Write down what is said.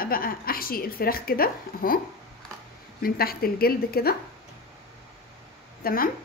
بقى احشي الفراخ كده اهو من تحت الجلد كده، تمام.